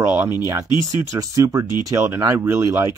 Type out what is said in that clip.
I mean, yeah, these suits are super detailed and I really like